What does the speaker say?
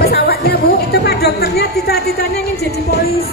Pesawatnya, Bu. Itu Pak dokternya cita-citanya ingin jadi polisi.